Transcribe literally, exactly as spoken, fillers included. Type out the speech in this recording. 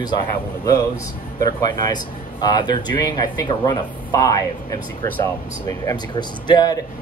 I have one of those that are quite nice. Uh, they're doing, I think, a run of five M C Chris albums. So they did M C Chris is Dead,